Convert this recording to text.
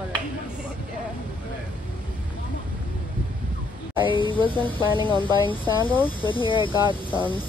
I wasn't planning on buying sandals, but here I got some.